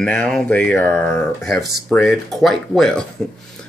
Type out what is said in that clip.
Now they have spread quite well.